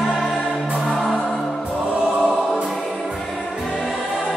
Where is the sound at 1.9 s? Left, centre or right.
Right.